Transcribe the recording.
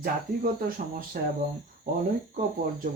জাতিগত সমস্যা এবং অনৈক্য।